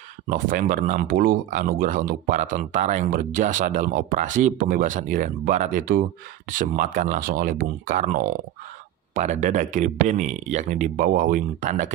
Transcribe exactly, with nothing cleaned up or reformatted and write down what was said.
November enam puluh, anugerah untuk para tentara yang berjasa dalam operasi pembebasan Irian Barat itu disematkan langsung oleh Bung Karno pada dada kiri Benny, yakni di bawah wing tanda.